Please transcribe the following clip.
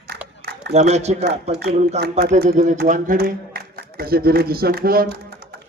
या मॅचचे पंच म्हणून काम पाहते ते दिनेश वानखेडे, तसे धीरज संपूर्ण.